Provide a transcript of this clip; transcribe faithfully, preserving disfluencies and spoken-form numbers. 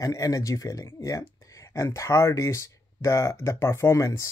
and energy feeling. Yeah. And third is the, the performance.